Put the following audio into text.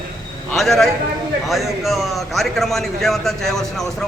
హాజరై ఆ యొక్క కార్యక్రమాన్ని విజయవంతం చేయవలసిన అవసరం.